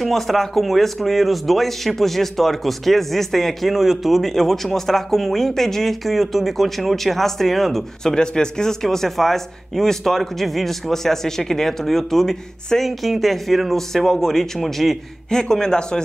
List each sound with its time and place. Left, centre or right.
0.0 s a man's voice: centre
8.1 s a man's voice: centre
15.2 s a man's voice: centre